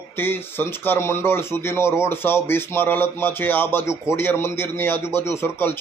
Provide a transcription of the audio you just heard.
થી સંસ્કાર મંડળ સુધીનો રોડ સાવ બિસ્માર હાલતમાં છે. આ બાજુ ખોડિયાર મંદિરની આજુબાજુ સર્કલ.